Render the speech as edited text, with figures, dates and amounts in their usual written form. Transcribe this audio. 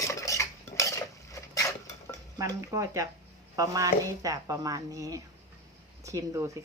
มันก็จะประมาณนี้จ้ะประมาณนี้ ชิมดูสิ